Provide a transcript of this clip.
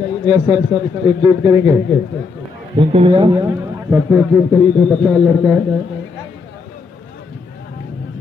ये सब एकजुट करेंगे। रिंकू भैया सबको एकजुट करिए, जो बच्चा लड़का है।